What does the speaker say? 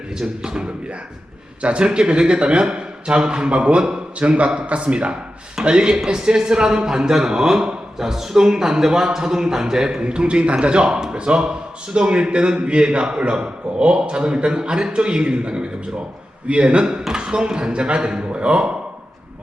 배정해 주는 겁니다. 자, 저렇게 배정됐다면 작업한 방법은 전과 똑같습니다. 자, 여기 SS라는 단자는 자, 수동 단자와 자동 단자의 공통적인 단자죠. 그래서 수동일 때는 위에가 올라붙고 자동일 때는 아래쪽이 연결된다는 겁니다. 그죠? 위에는 수동 단자가 되는 거고요.